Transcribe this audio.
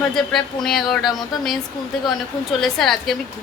বাজে প্রায় 10:45টার মতো। মেন স্কুল থেকে অনেকক্ষণ চলে এসেছে। আর আজকে আমি